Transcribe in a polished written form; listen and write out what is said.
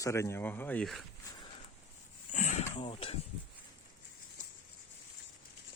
Середня вага їх. От.